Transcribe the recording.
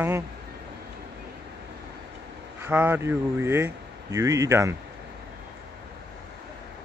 하류의 유일한.